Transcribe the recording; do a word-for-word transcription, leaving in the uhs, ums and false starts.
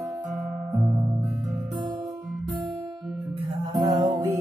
Kalau.